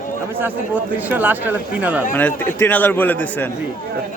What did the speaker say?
আমি চাচ্ছি 3200, লাস্ট হলে 3000। মানে 3000 বলে দিচ্ছেন।